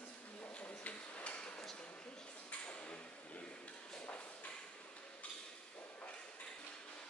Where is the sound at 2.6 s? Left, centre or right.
Left.